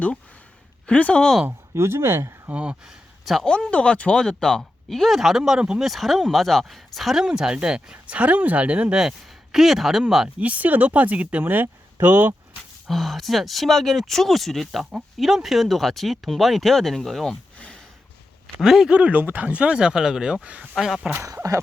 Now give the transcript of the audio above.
그래서 요즘에 자, 온도가 좋아졌다. 이게 다른 말은 분명히 사름은 맞아. 사름은 잘 돼. 사름은 잘 되는데 그게 다른 말, EC가 높아지기 때문에 더 진짜 심하게는 죽을 수도 있다. 이런 표현도 같이 동반이 돼야 되는 거예요. 왜 이거를 너무 단순하게 생각하려고 그래요? 아이, 아파라. 아이,